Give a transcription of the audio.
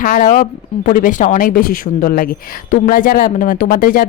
ছাড়াও পরিবেশটা অনেক বেশি সুন্দর লাগে। তোমরা যারা মানে তোমাদের।